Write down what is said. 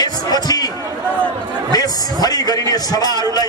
यसपछि देशभरि गरिने सभाहरूलाई।